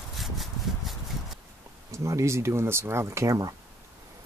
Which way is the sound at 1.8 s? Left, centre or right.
Right.